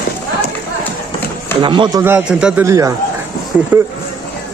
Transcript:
En la moto, nada, sentate, Lía.